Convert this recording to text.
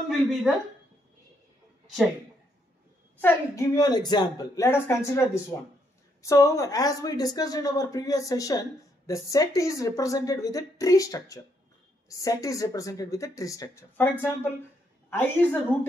Will be the child. So I'll give you an example. Let us consider this one. So as we discussed in our previous session, the set is represented with a tree structure. Set is represented with a tree structure. For example, I is the root.